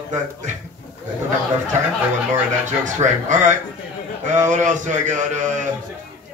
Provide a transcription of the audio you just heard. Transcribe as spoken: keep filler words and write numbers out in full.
That, I don't have enough time for one more in that joke's frame. All right. Uh, what else do I got? Uh,